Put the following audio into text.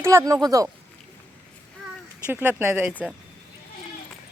चिखलात नको जाऊ, चिखलात नाही जायचं.